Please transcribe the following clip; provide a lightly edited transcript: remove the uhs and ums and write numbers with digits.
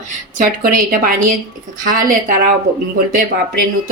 চট করে এটা বানিয়ে খাওয়ালে তারা বলবে বাপরে, নতুন।